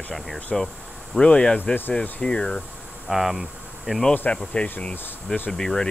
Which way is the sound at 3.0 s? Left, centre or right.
Centre.